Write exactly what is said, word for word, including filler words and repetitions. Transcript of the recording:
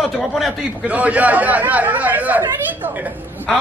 Te voy a poner a ti porque No, ya, ya, dale, dale, dale.